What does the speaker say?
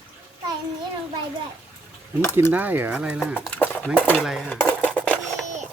ใส่อันนี้ลงไปด้วย มันกินได้เหรออะไรล่ะนั่นคืออะไรอ่ะ ที่